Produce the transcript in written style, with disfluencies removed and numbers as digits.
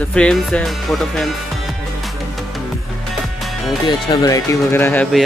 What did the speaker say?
Frames है, photo frames, बहुत ही अच्छा वैरायटी वगैरह है भैया।